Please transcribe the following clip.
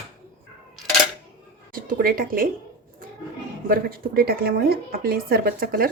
तुकडे टाकले. बर्फाचे तुकडे टाकल्यामुळे आपले सरबतचा कलर.